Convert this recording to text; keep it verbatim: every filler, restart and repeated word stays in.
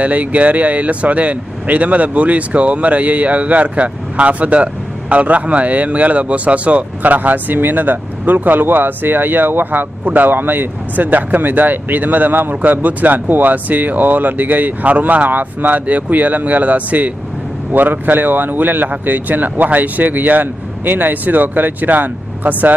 Gaari ay la socdeen ciidamada booliiska oo marayay agagaarka xaafadda Alraxma ee magaalada Boosaaso. Qaraxaasi miinada dhulka lagu aasay ayaa waxaa ku dhaawacmay saddex ka mid ah ciidamada maamulka Puntland, kuwaasi oo la dhigay xarumaha caafimaad ee ku yaala magaaladaasi. Warar kale oo aan weli la xaqiijin waxay sheegayaan in ay sidoo kale jiraan khasaare.